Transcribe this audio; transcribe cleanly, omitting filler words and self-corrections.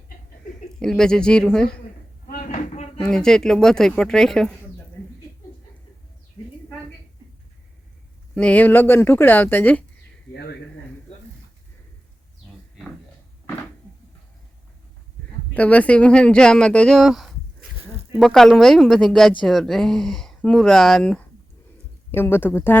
એટલે બાજુ જીરું હે ને જેટલો બધો પટ રાખ્યો ને એ લગન ઢુકડા આવતા જાય. તો બસ એવું હે ને, જો આમાં તો જો બકાલું વાવ્યું બધી ગાજર ને મુરા ને એવું બધું. ધાણા.